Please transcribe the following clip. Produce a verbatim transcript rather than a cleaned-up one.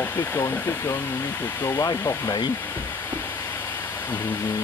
Sit on, sit on, and he said, go away off me.